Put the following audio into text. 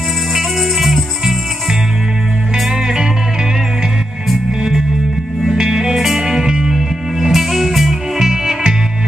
(no speech)